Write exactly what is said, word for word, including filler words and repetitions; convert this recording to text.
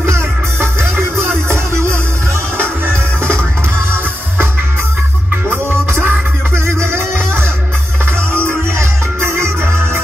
Night. Everybody tell me what. Oh, I'm talking, baby. Don't let me go.